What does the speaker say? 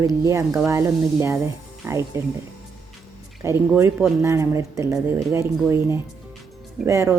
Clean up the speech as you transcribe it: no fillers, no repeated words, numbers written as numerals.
വലിയ അങ്കവാലൊന്നും ഇല്ലാതെ ആയിട്ടുണ്ട്. കരിങ്കോഴി ഇപ്പോൾ ഒന്നാണ് നമ്മളടുത്തുള്ളത്. ഒരു കരിങ്കോഴീനെ വേറെ.